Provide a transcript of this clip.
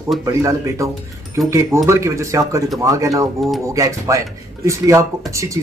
बहुत बड़ी लानत भेजता हूँ, क्योंकि गोबर की वजह से आपका जो दिमाग है ना वो हो गया एक्सपायर। तो इसलिए आपको अच्छी चीज़।